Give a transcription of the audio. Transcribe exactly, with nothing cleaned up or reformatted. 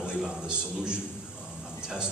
Believe on the solution. Um, I'm testing.